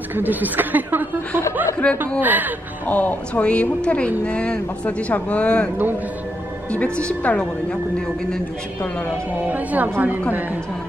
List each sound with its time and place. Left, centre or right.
0.1 s speech: right
1.8 s speech: centre
2.1 s speech: right
2.9 s speech: centre
6.7 s speech: centre
9.5 s speech: right